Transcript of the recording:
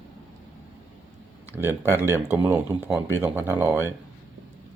เหรียญแปดเหลี่ยมกรมหลวงชุมพรปี2500